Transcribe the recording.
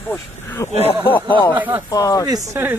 Bush. Oh, fuck. It is so.